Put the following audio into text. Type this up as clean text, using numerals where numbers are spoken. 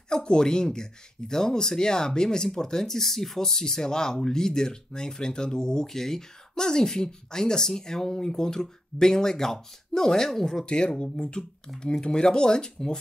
É o Coringa. Então seria bem mais importante se fosse, sei lá, o líder, né, enfrentando o Hulk aí. Mas enfim, ainda assim é um encontro bem legal. Não é um roteiro muito, muito mirabolante, como eu